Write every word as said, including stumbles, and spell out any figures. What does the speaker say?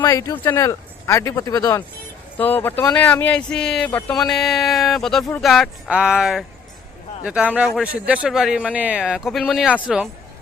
আমার YouTube channel RD প্রতিবেদন। তো বর্তমানে আমি আইছি বর্তমানে বদরপুর ঘাট, আর যেটা আমরা সিদ্ধেশ্বর বাড়ি, মানে কপিলমুনির আশ্রম।